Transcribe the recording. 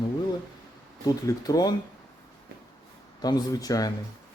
Встановили. Тут електрон, там звичайний.